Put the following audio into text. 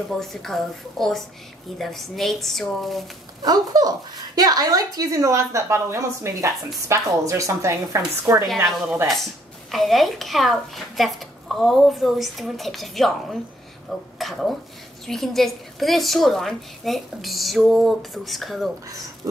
Both the color of Earth, he loves nature. Oh, cool. Yeah, I liked using the last of that bottle. We almost maybe got some speckles or something from squirting that a little bit. I like how it left all of those different types of yarn or color, so you can just put a shirt on and then absorb those colors.